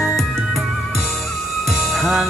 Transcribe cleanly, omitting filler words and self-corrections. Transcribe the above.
Hàng.